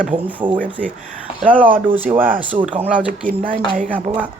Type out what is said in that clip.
ผงฟู FC แล้วรอดูซิว่าสูตรของเราจะกินได้ไหมค่ะ เพราะว่า